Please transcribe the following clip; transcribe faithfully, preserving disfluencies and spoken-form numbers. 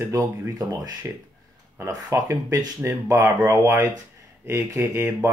Don't give we come on shit. And a fucking bitch named Barbara White, A K A.